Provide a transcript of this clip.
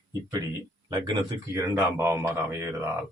இப்படி லக்னத்துக்கு இரண்டாம் பாவமாக அமைகிறதால்.